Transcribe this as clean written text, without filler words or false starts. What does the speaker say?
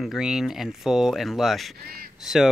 Green and full and lush. So.